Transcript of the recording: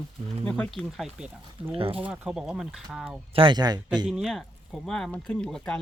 ไม่ค่อยกินไข่เป็ดอ่ะรู้ ครับ เพราะว่าเขาบอกว่ามันคาว ใช่ใช่ แต่ทีเนี้ยผมว่ามันขึ้นอยู่กับการ